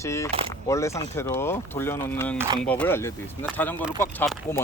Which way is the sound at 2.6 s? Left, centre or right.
Centre.